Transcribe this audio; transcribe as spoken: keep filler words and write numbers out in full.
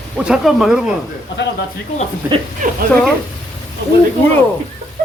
어, 잠깐만 여러분. 아, 잠깐, 나 질 것 같은데. 아, 자, 왜 이렇게- 아, 오, 뭐야?